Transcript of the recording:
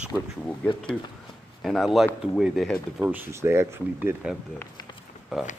Scripture we'll get to. And I like the way they had the verses. They actually did have the